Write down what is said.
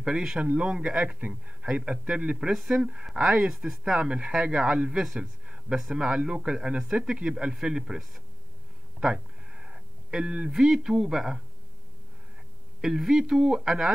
Preparation long acting هيبقى ال terlipressin. عايز تستعمل حاجة على ال vessels بس مع ال local anesthetic يبقى ال felypressin. طيب ال V2 بقى، ال V2 أنا.